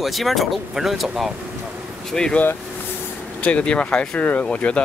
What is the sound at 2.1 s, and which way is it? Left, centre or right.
Speech, centre.